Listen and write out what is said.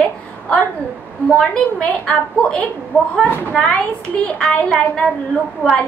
और मॉर्निंग में आपको एक बहुत nicely eyeliner look वाली।